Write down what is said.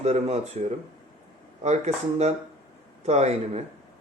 Atıyorum. Arkasından tahinimi.